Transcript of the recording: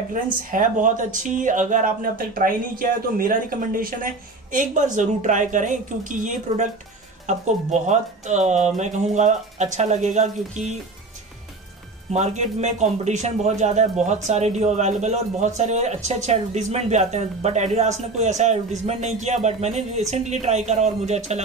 Fragrance है बहुत अच्छी। अगर आपने अब तक ट्राई नहीं किया है तो मेरा रिकमेंडेशन है एक बार ज़रूर ट्राई करें, क्योंकि ये प्रोडक्ट आपको बहुत मैं कहूँगा अच्छा लगेगा, क्योंकि मार्केट में कंपटीशन बहुत ज़्यादा है, बहुत सारे do available और बहुत सारे अच्छे अच्छे एडवर्टीजमेंट भी आते हैं। बट एडिडास ने कोई ऐसा एडवर्टीजमेंट नहीं किया, बट मैंने रिसेंटली ट्राई करा और मुझे अच्छा लगा।